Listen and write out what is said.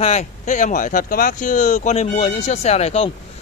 Thế em hỏi thật các bác chứ có nên mua những chiếc xe này không?